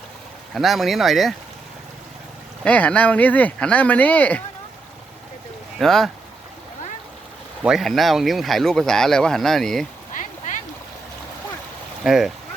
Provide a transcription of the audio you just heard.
หันหน้ามานี้หน่อยดิ เอ้ยหันหน้ามานี้สิ หันหน้ามานี่ เหรอ ไว้หันหน้าตรงนี้มึงถ่ายรูปภาษาอะไรว่าหันหน้าหนี เออ